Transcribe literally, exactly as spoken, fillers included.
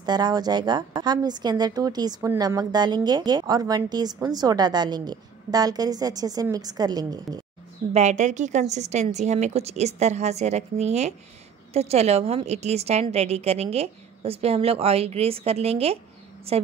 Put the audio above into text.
तरह हो जाएगा। हम इसके अंदर टू टीस्पून नमक डालेंगे और one teaspoon soda डालेंगे। डालकर इसे अच्छे से मिक्स कर लेंगे। बैटर की कंसिस्टेंसी हमें कुछ इस तरह से रखनी है। तो चलो अब हम इडली स्टैंड रेडी करेंगे। उस पर हम लोग ऑयल ग्रीस कर लेंगे। सभी।